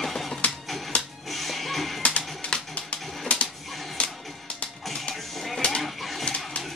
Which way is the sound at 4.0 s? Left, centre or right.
Left.